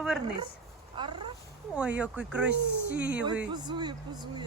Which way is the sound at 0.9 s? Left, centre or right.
Centre.